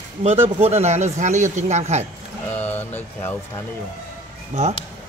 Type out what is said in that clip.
មើលទៅប្រកួតនៅណានៅស្ថានីយ៍ចេញតាមខេត្ត នៅក្រៅស្ថានីយ៍។ បាទ។